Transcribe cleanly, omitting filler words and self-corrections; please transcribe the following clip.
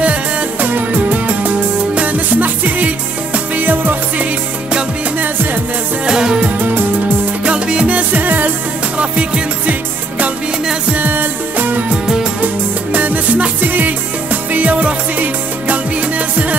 ما مسمحتي فيا ورحتي، قلبي مازال مازال، قلبي مازال راه فيك انتي، قلبي مازال. ما مسمحتي فيا ورحتي، قلبي مازال.